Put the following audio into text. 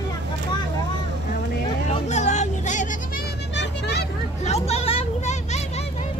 เอาแล้ว หลงละเริงอยู่ได้ไปไปไปไปไปหลงละเริงอยู่ได้ไปไปไป